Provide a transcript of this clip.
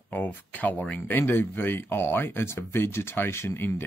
of colouring. NDVI is a vegetation index.